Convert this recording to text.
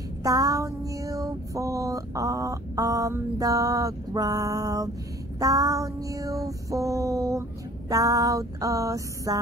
Down you fall on the ground. Down you fall without a sound.